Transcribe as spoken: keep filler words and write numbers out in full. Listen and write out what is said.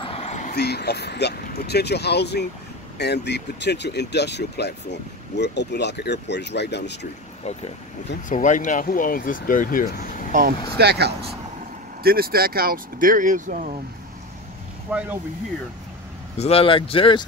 The, uh, the potential housing and the potential industrial platform where Opa-locka Airport is right down the street. Okay. Okay. So right now, who owns this dirt here? Um, Stackhouse. Dennis Stackhouse. There is um right over here. Is that like Jerry's